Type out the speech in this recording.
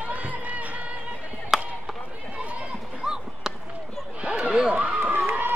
Yeah.